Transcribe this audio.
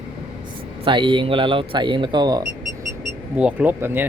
ใส่เองเวลาเราใส่เองแล้วก็ บวกลบแบบนี้